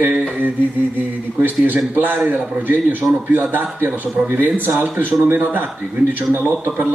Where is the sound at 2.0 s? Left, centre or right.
Right.